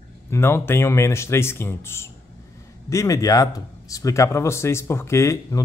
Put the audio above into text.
Não tenho menos 3 quintos. De imediato, explicar para vocês porque no